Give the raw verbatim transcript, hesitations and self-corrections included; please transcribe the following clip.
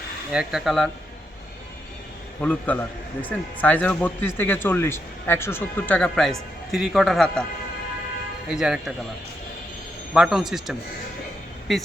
একটা কালার, হলুদ কালার, দেখছেন? সাইজ হবে বত্রিশ থেকে চল্লিশ, একশো সত্তর টাকা price, three quarter হাতা। এই যে আরেকটা colour, button system.